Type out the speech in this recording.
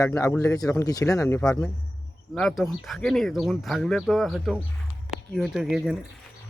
আগুন লেগেছে তখন কি ছিলেন আপনি ফার্মে? না, তখন থাকেনি। তখন থাকলে তো হয়তো কী হয়তো কে জানে।